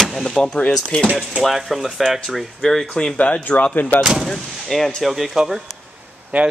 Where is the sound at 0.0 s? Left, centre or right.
Centre.